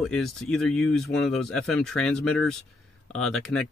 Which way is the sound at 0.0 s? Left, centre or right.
Centre.